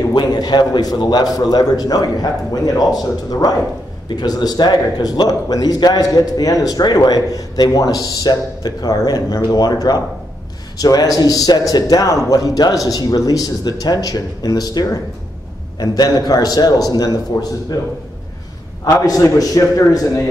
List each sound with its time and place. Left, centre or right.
0.1 s a man's voice: left
18.9 s a man's voice: left